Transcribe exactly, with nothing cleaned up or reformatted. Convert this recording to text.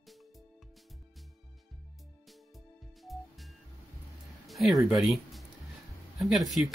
Hi everybody. I've got a few